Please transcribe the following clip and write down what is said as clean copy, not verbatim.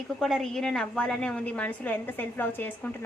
మీకు కూడా రీయూనియన్ అవ్వాలనే ఉంది మనసులో, ఎంత సెల్ఫ్ లవ్ చేసుకుంటున్నా.